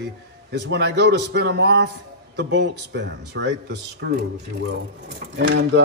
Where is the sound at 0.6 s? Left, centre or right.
Right.